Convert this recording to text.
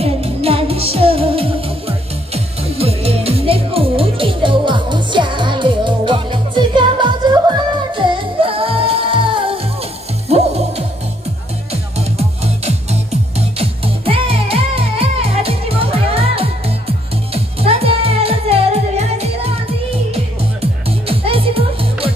很难受，眼泪不停地往下流，忘了此刻抱着花枕头。嘿嘿嘿，阿姐姐朋友，多谢多谢多谢，多谢。